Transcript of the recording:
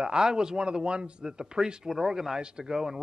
I was one of the ones that the priest would organize to go and